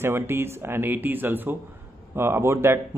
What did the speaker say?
70s and 80s also. About that.